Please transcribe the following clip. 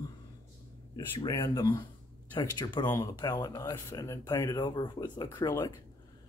Just random texture put on with a palette knife and then painted over with acrylic.